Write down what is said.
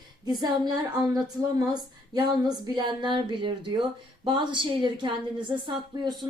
Gizemler anlatılamaz, yalnız bilenler bilir diyor. Bazı şeyleri kendinize saklıyorsunuz.